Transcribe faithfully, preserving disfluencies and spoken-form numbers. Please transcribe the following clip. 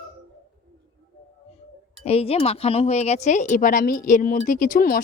এই যে মাখানো হয়ে গেছে। এবার আমি এর মধ্যে কিছু মশলা।